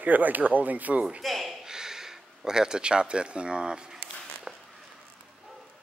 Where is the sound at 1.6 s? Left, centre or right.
Centre.